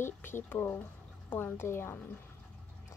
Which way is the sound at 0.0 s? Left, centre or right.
Left.